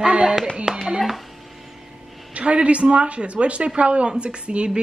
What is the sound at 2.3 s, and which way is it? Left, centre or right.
A woman's voice, right.